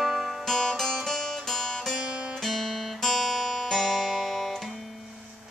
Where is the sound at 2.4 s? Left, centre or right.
Centre.